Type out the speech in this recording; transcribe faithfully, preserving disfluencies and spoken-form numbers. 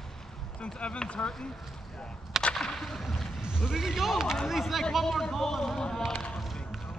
Since Evan's hurting. Yeah. We can go at least like one more goal and then.